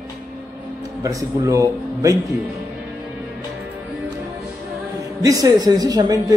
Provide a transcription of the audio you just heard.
Versículo 21. Dice sencillamente: